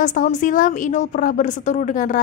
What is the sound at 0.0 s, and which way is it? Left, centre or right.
Speech, left.